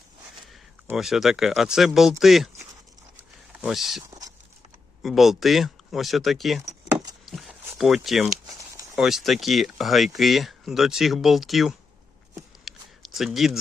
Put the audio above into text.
Ось отаке. А це болти. Ось болти ось отакі. Потім ось такі гайки до цих болтів. Це дід.